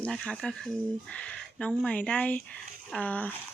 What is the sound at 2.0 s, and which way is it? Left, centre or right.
Speech, left.